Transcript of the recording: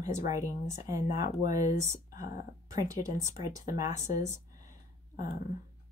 His writings, and that was printed and spread to the masses.